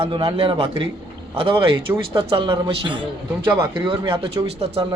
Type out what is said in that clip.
बांधून आणल्या ना भाकरी. आता बघा, हे 24 तास चालणार मशीन आहे. तुमच्या भाकरीवर मी आता 24 तास चालणार.